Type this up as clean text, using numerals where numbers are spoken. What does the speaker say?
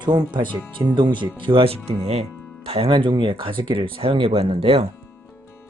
초음파식, 진동식, 기화식 등의 다양한 종류의 가습기를 사용해 보았는데요.